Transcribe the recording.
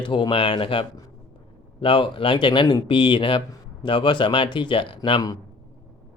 โทรมานะครับ เราหลังจากนั้น 1 ปีนะครับ เราก็สามารถที่จะนำ